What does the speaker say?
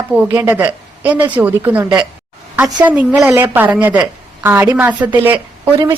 പോകേണ്ടത് എന്ന് ചോദിക്കുന്നുണ്ട്. അച്ഛാ, നിങ്ങളല്ലേ പറഞ്ഞത് ആടിമാസത്തില് ഒരുമിച്ച്